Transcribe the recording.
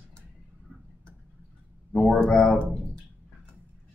Nora Bowden.